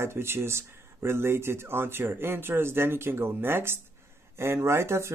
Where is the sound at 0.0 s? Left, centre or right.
Right.